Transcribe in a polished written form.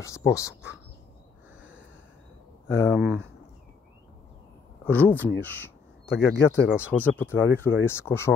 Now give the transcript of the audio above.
Sposób. Również, tak jak ja teraz chodzę po trawie, która jest skoszona.